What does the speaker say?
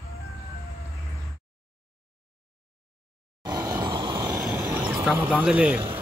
Aquí estamos dándole.